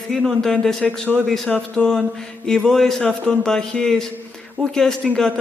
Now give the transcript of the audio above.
Θύνοντα εν τες εξόδεις αυτών, οι βόες αυτών παχείς, ουκ έστιν κατά.